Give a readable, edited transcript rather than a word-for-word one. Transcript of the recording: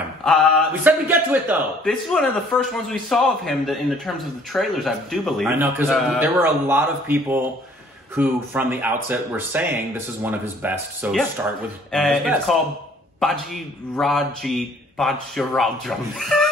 We said we'd get to it, though. This is one of the first ones we saw of him in the terms of the trailers, I do believe. I know, because there were a lot of people who, from the outset, were saying this is one of his best, so start with one of his best. It's called Bajirao Bajirao.